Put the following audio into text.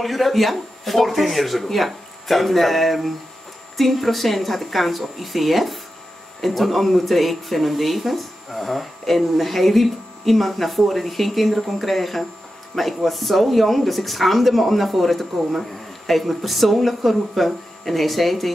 You that? Ja. 14 years ago. Ja. En 10% had ik kans op IVF. En toen ontmoette ik Vernon Davis. En hij riep iemand naar voren die geen kinderen kon krijgen. Maar ik was zo jong, dus ik schaamde me om naar voren te komen. Hij heeft me persoonlijk geroepen en hij zei tegen